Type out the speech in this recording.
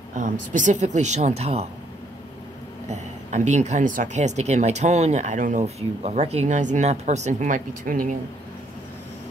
Specifically Chantal. I'm being kind of sarcastic in my tone. I don't know if you are recognizing that person who might be tuning in.